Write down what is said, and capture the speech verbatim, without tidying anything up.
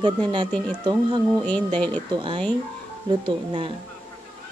Agad na natin itong hanguin dahil ito ay luto na.